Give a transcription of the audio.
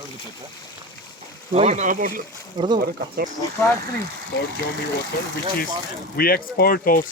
Borjomi water, which is we export also.